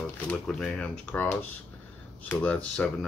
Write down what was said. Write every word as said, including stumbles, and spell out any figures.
The Liquid Mayhem's Craws. So that's seven.